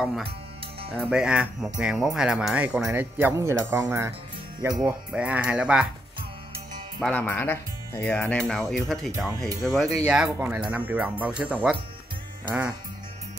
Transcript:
Nè, BA 1001 2 La Mã thì con này nó giống như là con Jaguar BA 203 ba La Mã đó. Thì anh em nào yêu thích thì chọn. Thì với cái giá của con này là 5 triệu đồng bao ship toàn quốc.